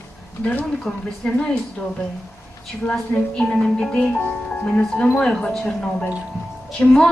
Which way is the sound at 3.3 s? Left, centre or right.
Centre.